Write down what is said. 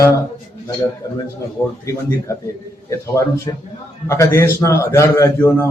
નગર conventional hall, Trimandir ખાતે એ થવાનું છે. આખા દેશના 18 રાજ્યોના.